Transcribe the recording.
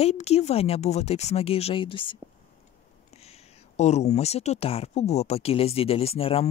Kaip gyva nebuvo taip smagiai žaidusi. O rūmuose tuo tarpu buvo pakilęs didelis neramumas.